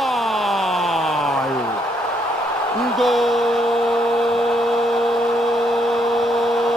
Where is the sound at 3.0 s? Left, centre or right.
Centre.